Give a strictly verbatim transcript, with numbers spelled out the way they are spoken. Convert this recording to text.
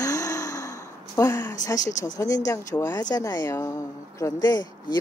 와, 사실 저 선인장 좋아하잖아요. 그런데